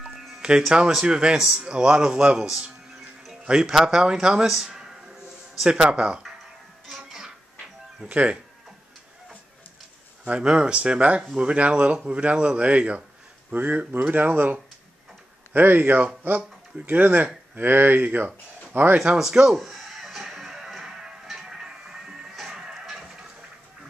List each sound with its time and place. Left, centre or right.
0.4 s speech: centre
7.1 s music: centre
8.1 s speech: right
10.2 s speech: right
13.5 s speech: right
19.1 s speech: centre
19.5 s music: centre